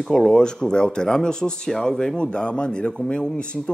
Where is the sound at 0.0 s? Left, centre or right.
Centre.